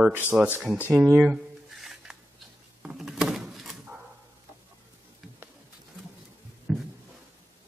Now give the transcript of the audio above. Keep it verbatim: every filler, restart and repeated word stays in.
Works. Let's continue.